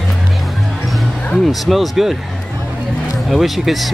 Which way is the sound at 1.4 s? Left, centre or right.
Centre.